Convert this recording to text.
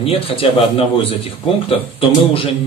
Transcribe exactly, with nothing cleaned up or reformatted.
Нет хотя бы одного из этих пунктов, то мы уже.